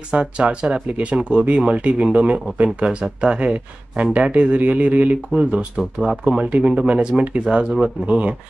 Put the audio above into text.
साथ चार चार एप्लीकेशन को भी मल्टी विंडो में ओपन कर सकता है and that is really really cool दोस्तों। तो आपको multi window management की ज़्यादा ज़रूरत नहीं है।